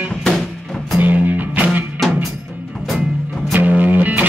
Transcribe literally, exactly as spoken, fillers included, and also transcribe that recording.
(no speech)